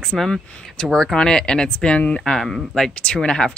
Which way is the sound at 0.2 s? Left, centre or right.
Centre.